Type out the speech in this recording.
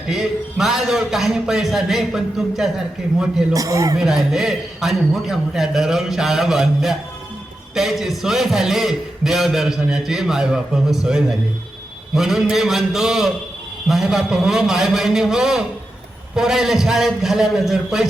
माझ्याजवळ काही पैसा नाही, पण तुमच्यासारखे मोठे लोक उभे राहिले आणि मोठ्या मोठ्या धर्मशाळा बांधल्या, त्याची सोय झाली, देवदर्शनाची मायबाप हो सोय झाली. म्हणून मी म्हणतो, मायबाप हो, माय बहिणी हो, पोरायला शाळेत घालायला जर पैसे.